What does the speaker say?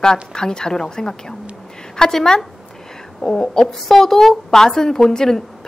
강의 자료라고 생각해요. 하지만 없어도 맛은 본질은